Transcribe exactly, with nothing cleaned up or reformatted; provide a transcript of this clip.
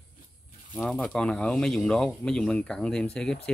Đó, bà con nào ở mấy vùng đó, mấy vùng lân cận thì em sẽ ghép xe.